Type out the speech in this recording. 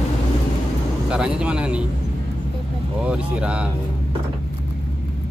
Caranya gimana nih? Oh, disiram.